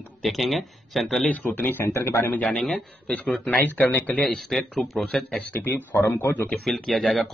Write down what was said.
देखेंगे। Centrally scrutiny centre के बारे में जानेंगे। तो स्क्रूटनाइज करने के लिए straight through process STP form को जो कि फिल किया जाएगा।